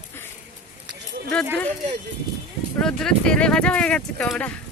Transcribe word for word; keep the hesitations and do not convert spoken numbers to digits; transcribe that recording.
রোদ্রে রোদ্রের তেলে ভাজা হয়ে গেছে তো আমরা।